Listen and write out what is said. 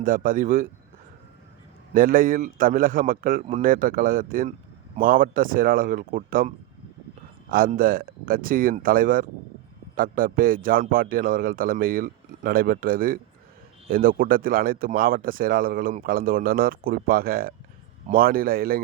இந்த பதிவு நெல்லையில் தமிழக மக்கள் முன்னேற்றக் கழகத்தின் மாவட்ட செயலாளர்கள் கூட்டம் அந்த கட்சியின் தலைவர் டாக்டர் பெ. ஜான் பாண்டியன் அவர்கள் தலைமையில் நடைபெற்றது. இந்த கூட்டத்தில் அனைத்து மாவட்ட செயலாளர்களும் கலந்து கொண்டனர். குறிப்பாக மாநில இளைஞர்.